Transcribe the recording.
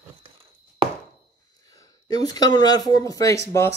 It was coming right for my face, boss.